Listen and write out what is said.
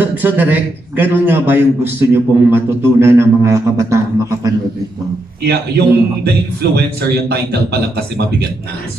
So Direk, ganun nga ba yung gusto niyo pong matutunan ng mga kabataan makapanood nito? Yeah, yung The Influencer, yung title pa lang kasi mabigat na.